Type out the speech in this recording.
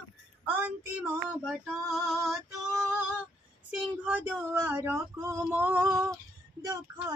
ଅନ୍ତିମ ବାଟ ତୋ ସିଂହ ଦୁଆରକୁ ମୋ ଦୁଃଖ।